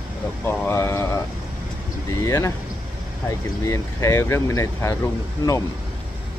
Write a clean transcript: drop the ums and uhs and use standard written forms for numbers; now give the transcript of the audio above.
របស់ឥណ្ឌាណាហើយគេមាន cave ហ្នឹងមានន័យថារូងភ្នំ។